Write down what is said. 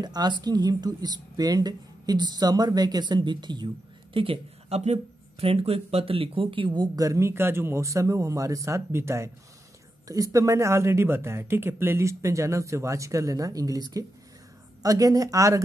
Asking him to spend his summer vacation with you. ठीक है, अपने फ्रेंड को एक पत्र लिखो कि वो गर्मी का जो मौसम है वो हमारे साथ बिताए। तो इस पे मैंने ऑलरेडी बताया, ठीक है, प्लेलिस्ट पे जाना, उसे वॉच कर लेना इंग्लिश के। अगेन है आर।